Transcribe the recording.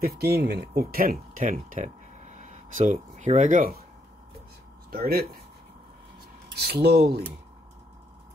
15 minutes. Oh, 10, 10, 10. So here I go. Start it slowly.